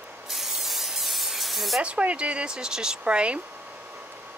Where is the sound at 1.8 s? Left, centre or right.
Centre.